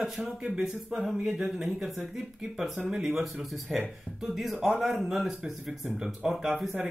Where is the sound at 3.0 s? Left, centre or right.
Centre.